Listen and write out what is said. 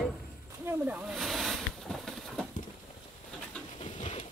Nhưng mà đảo này.